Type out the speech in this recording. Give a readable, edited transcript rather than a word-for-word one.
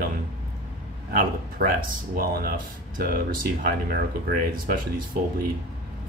Them out of the press well enough to receive high numerical grades, especially these full bleed.